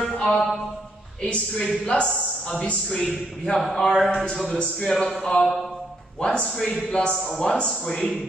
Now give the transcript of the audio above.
Of a squared plus a b squared, we have r is equal to the square root of 1 squared plus 1 squared.